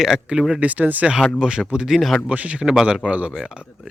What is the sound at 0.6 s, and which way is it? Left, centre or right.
Speech, right.